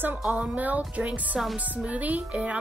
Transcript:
Some almond milk, drink some smoothie, and I'm